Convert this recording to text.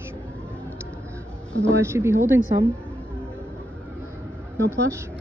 Otherwise she'd be holding some. No plush?